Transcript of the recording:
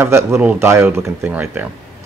Have that little diode looking thing right there.